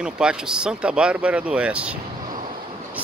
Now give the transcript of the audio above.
No pátio Santa Bárbara do Oeste.